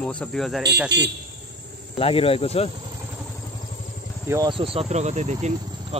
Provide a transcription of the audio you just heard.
महोत्सव 2081 लागिरहेको छ। यो असोज 17 गतेदेखि।